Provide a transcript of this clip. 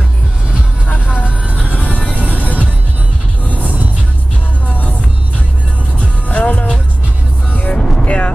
I don't know. Here. Yeah.